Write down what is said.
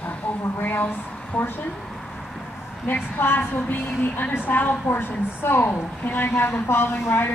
Over rails portion. Next class will be the undersaddle portion. So can I have the following riders?